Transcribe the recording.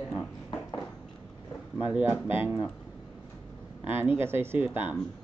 ເນາະ ມາເລືອກ Bank ເນາະ. ນີ້ກໍໃສ່ຊື່ຕາມ.